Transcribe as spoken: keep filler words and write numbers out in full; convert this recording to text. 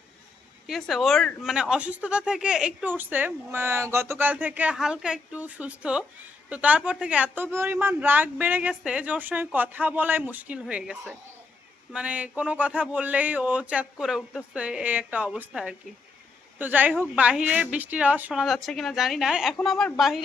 ঠিক আছে, ওর মানে অসুস্থতা থেকে একটু উঠছে, গতকাল থেকে হালকা একটু সুস্থ। তো তারপর থেকে এত পরিমাণ রাগ বেড়ে গেছে যে ওর সঙ্গে কথা বলাই মুশকিল হয়ে গেছে। মানে কোনো কথা বললেই ও চ্যাত করে উঠতেছে, এই একটা অবস্থা আর কি। তো যাই হোক, বাহিরে বৃষ্টির আওয়াজ শোনা যাচ্ছে কিনা জানি না, এখন আমার বাহিরে।